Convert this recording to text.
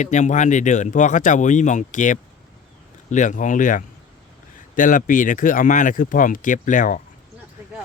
ยังบ่ทันได้เดิน เพราะว่าเขาเจ้าบ่มีหม่องเก็บ เรื่องของเรื่อง แต่ละปีน่ะคือเอามาน่ะคือพร้อมเก็บแล้ว เนาะ แต่ก็